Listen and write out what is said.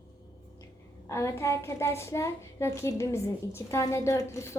Evet arkadaşlar, rakibimizin iki tane dörtlüsü.